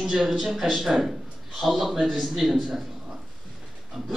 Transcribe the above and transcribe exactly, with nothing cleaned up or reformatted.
Aygacha Qashqar xonliq madrasasida ilm tahsil qilgan. Bu.